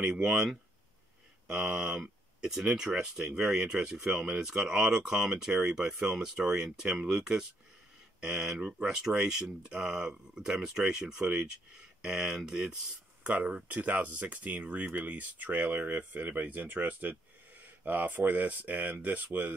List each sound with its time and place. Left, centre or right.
0.0 s speech: centre
1.5 s speech: centre
2.0 s a sound: centre
3.3 s speech: centre
9.0 s speech: centre
13.7 s speech: right